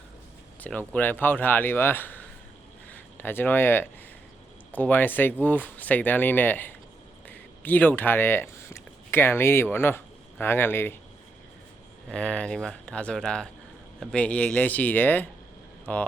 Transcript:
ကျွန်တော်ကိုယ်တိုင်ဖောက်ထားလေးပါ။ဒါကျွန်တော်ရဲ့ကိုယ်ပိုင်စိတ်ကူးစိတ်သန်းလေးနဲ့ပြုလုပ်ထားတဲ့ကန်လေးတွေပေါ့နော်ငါးကန်လေးတွေ။အဲဒီမှာဒါဆိုဒါအပင်ရိပ်လည်းရှိတယ်ဟော။